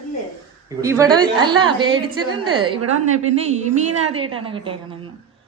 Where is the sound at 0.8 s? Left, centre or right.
Centre.